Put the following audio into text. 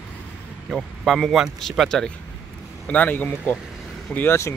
요 바무관 10바짜리. 나는 이거 먹고 우리 여자친구.